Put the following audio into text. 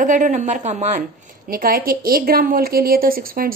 Avogadro number का मान निकाय के 1 ग्राम मोल के लिए तो 6.